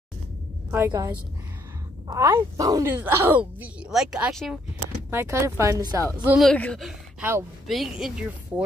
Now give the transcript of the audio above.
Hi guys, I found this out. Like, actually, my cousin found this out. So look, how big is your forehead?